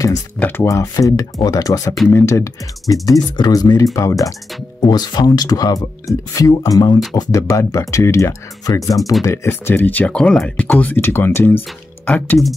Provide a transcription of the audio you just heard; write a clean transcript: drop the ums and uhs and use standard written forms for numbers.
Chickens that were fed or that were supplemented with this rosemary powder was found to have few amounts of the bad bacteria, for example the Escherichia coli, because it contains active